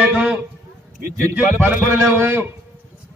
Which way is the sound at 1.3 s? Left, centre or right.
Right.